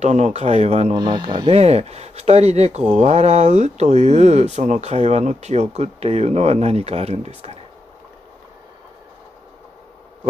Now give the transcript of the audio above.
との会話の中で、二人でこう笑うというその会話の記憶っていうのは何かあるんですかね。